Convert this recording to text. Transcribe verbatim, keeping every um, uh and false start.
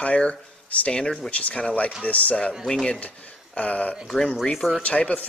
Standard, which is kind of like this uh, winged uh, Grim Reaper type of